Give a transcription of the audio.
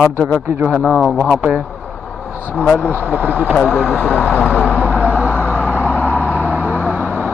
हर जगह की जो है ना वहाँ पे स्मेल उस लकड़ी की फैल जाएगी उस रूम के अंदर।